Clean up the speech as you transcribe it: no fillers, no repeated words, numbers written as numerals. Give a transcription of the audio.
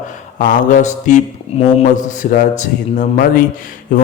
ஆகாஷ்தீப், முகமது சிராஜ் இந்த மாதிரி.